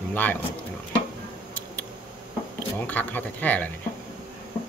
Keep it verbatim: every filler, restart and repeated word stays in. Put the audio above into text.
น้ำลายออกพี่น้อง ของคักเขาแท้ๆเลยเนี่ย